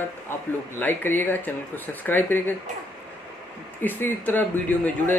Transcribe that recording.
आप लोग लाइक करिएगा, चैनल को सब्सक्राइब करिएगा, इसी तरह वीडियो में जुड़े।